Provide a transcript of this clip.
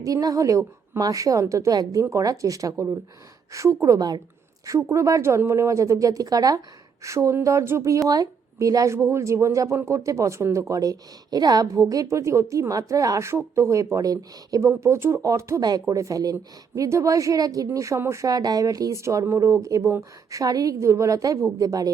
একদিন না হলেও মাসে অন্তত একদিন করার চেষ্টা করুন। শুক্রবার। শুক্রবার জন্ম নেওয়া জাতক জাতিকারা সৌন্দর্যপ্রিয় হয়, বিলাসবহুল জীবনযাপন করতে পছন্দ করে। এরা ভোগের প্রতি অতি মাত্রায় আসক্ত হয়ে পড়েন এবং প্রচুর অর্থ ব্যয় করে ফেলেন। বৃদ্ধ বয়সে এরা কিডনি সমস্যা, ডায়াবেটিস, চর্মরোগ এবং শারীরিক দুর্বলতায় ভুগতে পারে।